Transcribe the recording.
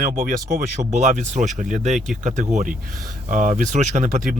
Не обов'язково, щоб була відсрочка для деяких категорій. Відсрочка не потрібна.